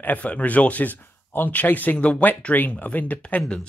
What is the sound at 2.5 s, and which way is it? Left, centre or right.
Speech, left.